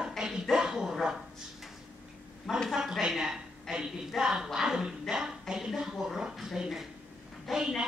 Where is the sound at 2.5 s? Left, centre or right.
Centre.